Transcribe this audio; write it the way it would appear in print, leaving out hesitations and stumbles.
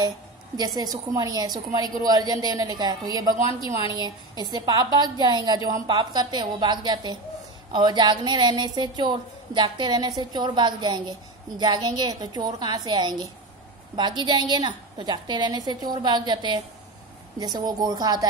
जैसे सुखमणि है, सुखमणि गुरु अर्जन देव ने लिखा है, तो ये भगवान की वाणी है। इससे पाप भाग जाएगा, जो हम पाप करते हैं वो भाग जाते हैं। और जागने रहने से चोर, जागते रहने से चोर भाग जाएंगे। जागेंगे तो चोर कहाँ से आएंगे, भाग ही जाएंगे ना। तो जागते रहने से चोर भाग जाते हैं। जैसे वो गोरखा आता है।